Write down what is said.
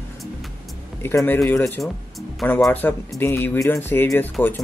ఇక్కడ మీరు చూడొచ్చు, మన వాట్సాప్ ఈ వీడియోని సేవ్ చేసుకోవచ్చు.